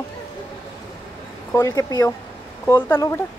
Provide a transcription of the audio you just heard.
खोल के पियो, खोल तो लो बेटा।